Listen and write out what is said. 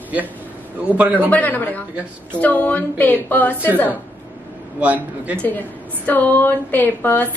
ठीक है, ऊपर करना पड़ेगा। ठीक है, stone paper scissor. 1। Okay ठीक है, स्टोन पेपर।